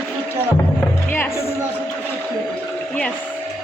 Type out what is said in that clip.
Yes.